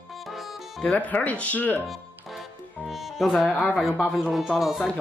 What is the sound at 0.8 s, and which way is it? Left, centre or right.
Speech, left.